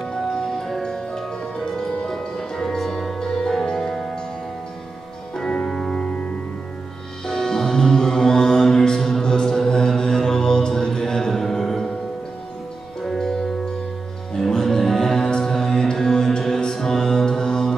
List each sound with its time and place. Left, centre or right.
0.8 s music: centre
5.3 s music: centre
5.7 s music: centre
7.2 s music: left
9.2 s mantra: left
14.3 s music: centre